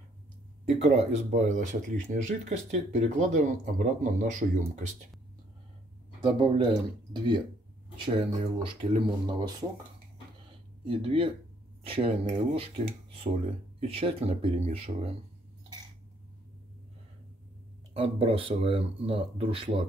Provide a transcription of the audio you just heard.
Икра избавилась от лишней жидкости, перекладываем обратно в нашу емкость. Добавляем 2 чайные ложки лимонного сока и 2 чайные ложки соли и тщательно перемешиваем. Отбрасываем на друшлаг.